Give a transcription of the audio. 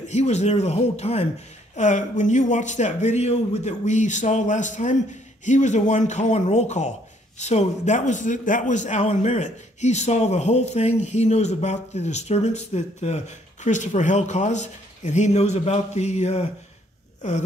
He was there the whole time. When you watched that video that we saw last time, he was the one calling roll call. So that was Alan Merritt. He saw the whole thing. He knows about the disturbance that Christopher Hale caused, and he knows about the